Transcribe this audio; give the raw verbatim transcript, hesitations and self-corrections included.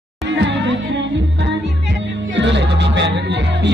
เมื่อไหร่จะมีแฟนสักทีปี